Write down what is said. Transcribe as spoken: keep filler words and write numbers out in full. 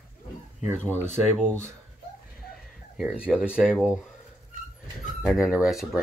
Here's one of the sables. Here's the other sable. And then the rest are